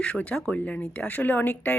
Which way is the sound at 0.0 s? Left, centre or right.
Centre.